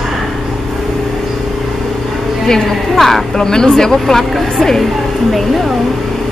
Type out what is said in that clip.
Gente, vou pular. Pelo menos eu vou pular porque eu não sei. Também não.